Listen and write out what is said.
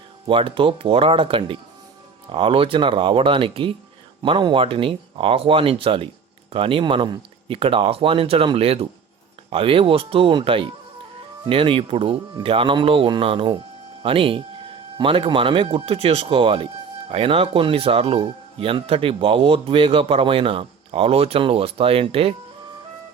వాటితో పోరాడకండి. ఆలోచన రావడానికి మనం వాటిని ఆహ్వానించాలి. కానీ మనం ఇక్కడ ఆహ్వానించడం లేదు, అవే వస్తూ ఉంటాయి. నేను ఇప్పుడు ధ్యానంలో ఉన్నాను అని మనకి మనమే గుర్తు చేసుకోవాలి. అయినా కొన్నిసార్లు ఎంతటి భావోద్వేగపరమైన ఆలోచనలు వస్తాయంటే.